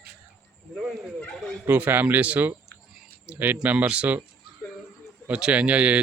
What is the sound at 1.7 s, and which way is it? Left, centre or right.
Speech, right.